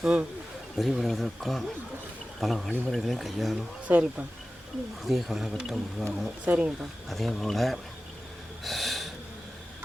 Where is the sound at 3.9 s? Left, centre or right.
Right.